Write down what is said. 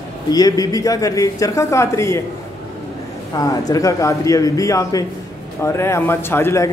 ये बीबी क्या कर रही है? चरखा काट रही है। हाँ, चरखा काट रही है बीबी यहाँ पे। और अम्मा छाज।